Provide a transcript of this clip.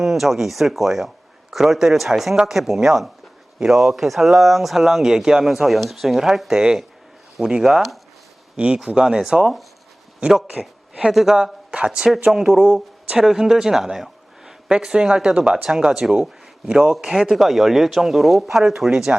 적이 있을 거예요. 그럴 때를 잘 생각해 보면 이렇게 살랑살랑 얘기하면서 연습 스윙을 할 때 우리가 이 구간에서 이렇게 헤드가 닫힐 정도로 채를 흔들진 않아요. 백스윙 할 때도 마찬가지로 이렇게 헤드가 열릴 정도로 팔을 돌리지